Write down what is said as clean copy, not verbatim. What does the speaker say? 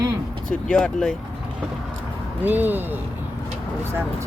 สุดยอดเลย นี่ หมูสาม